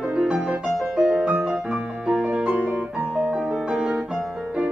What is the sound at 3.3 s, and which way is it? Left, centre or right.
Music, centre.